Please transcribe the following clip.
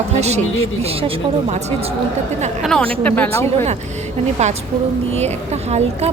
কথা শেষ। বিশ্বাস করো, মাছের ঝোলটাতে না কেন অনেকটা বেলাও ছিল না, মানে পাঁচফোড়ন দিয়ে একটা হালকা।